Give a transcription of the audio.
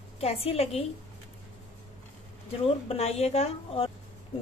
कैसी लगी ज़रूर बनाइएगा और।